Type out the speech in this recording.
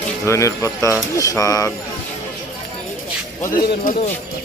ধনের পাতা, শাক।